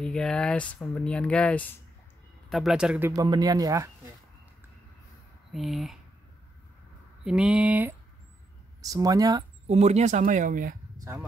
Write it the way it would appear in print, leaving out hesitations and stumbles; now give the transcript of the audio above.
Guys, pembenihan guys. Kita belajar di pembenihan ya. Nih. Ini semuanya umurnya sama ya Om ya? Sama.